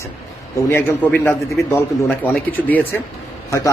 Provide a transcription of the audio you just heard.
তো উনি একজন প্রবীণ রাজনীতিবিদ, দল কিন্তু ওনাকে অনেক কিছু দিয়েছে। হয়তো।